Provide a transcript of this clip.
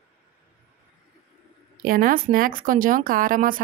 ஏன்னா ஸ்நாக்ஸ் கொஞ்சம் காரமாக.